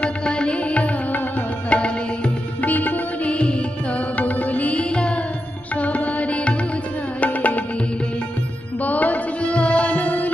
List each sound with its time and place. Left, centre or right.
0.0 s music: left
2.7 s music: left
8.8 s music: left
9.5 s music: left